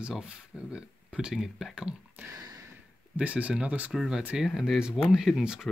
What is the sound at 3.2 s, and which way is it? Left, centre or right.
Speech, right.